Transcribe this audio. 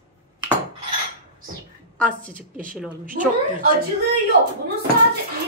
Azıcık yeşil olmuş. Bunun çok güzel. Acılığı yok. Bunun sadece